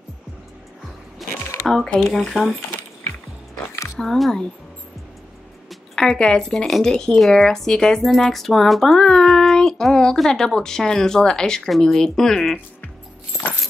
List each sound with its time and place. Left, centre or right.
1.2 s a sound: centre
2.0 s music: centre
4.0 s speech: centre
6.1 s speech: centre
8.0 s music: centre
9.0 s child singing: centre
10.1 s speech: centre